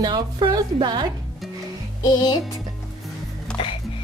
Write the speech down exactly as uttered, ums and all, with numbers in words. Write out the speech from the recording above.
Our first bag. It.